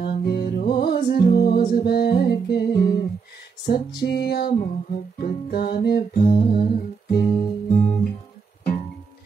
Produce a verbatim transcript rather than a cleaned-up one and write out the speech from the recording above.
रोज रोज बह के, सच्चियां मोहब्बतां निभा के।